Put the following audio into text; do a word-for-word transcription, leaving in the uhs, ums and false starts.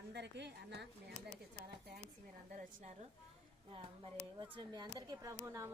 అందరికీ అన్న, మీ అందరికీ చాలా thanks. మీరు అందరు వచ్చినారు. ఆ, మరి వచ్చిన మీ అందరికీ ప్రభు నామ.